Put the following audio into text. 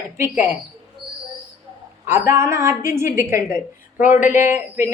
പഠിപ്പിക്കേ, അതാണ് ആദ്യം ചിന്തിക്കേണ്ടത്. റോഡിൽ പിന്നെ.